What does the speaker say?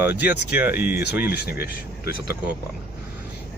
Детские и свои личные вещи. То есть от такого плана.